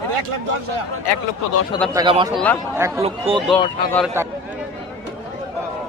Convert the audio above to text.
1,10,000 টাকা মাশাআল্লাহ, 1,10,000 টাকা।